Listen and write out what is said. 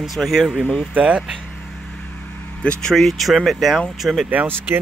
So here, remove that. This tree, trim it down, skin.